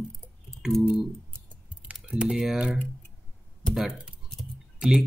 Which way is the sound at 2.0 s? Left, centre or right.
Centre.